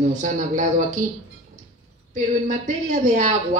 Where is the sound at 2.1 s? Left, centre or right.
Right.